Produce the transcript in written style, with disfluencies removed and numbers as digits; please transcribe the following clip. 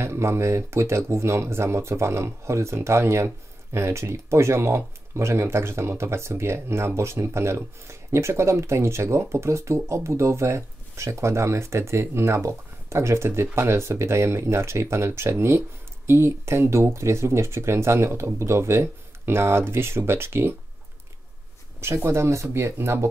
Mamy płytę główną zamocowaną horyzontalnie, czyli poziomo. Możemy ją także zamontować sobie na bocznym panelu. Nie przekładamy tutaj niczego, po prostu obudowę przekładamy wtedy na bok. Także wtedy panel sobie dajemy inaczej, panel przedni i ten dół, który jest również przykręcany od obudowy na dwie śrubeczki, przekładamy sobie na bok.